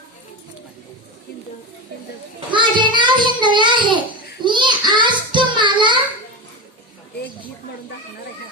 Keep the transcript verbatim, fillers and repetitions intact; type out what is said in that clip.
माझे नाव हिंदवे आहे. मी आज तुम्हाला एक गीत म्हणून दाखवणार आहे.